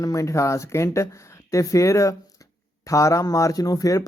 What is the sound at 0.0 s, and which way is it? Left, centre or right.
A man's voice, left.